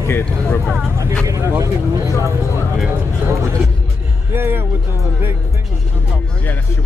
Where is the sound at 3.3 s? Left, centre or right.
Right.